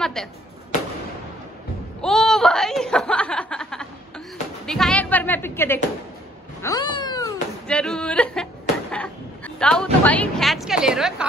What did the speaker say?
मत। ओ भाई दिखाए एक बार, मैं पिक के देखूं। जरूर। ताऊ तो भाई खींच के ले रहे हो।